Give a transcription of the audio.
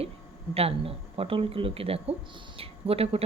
ডালনা। পটলগুলোকে দেখো গোটা গোটা।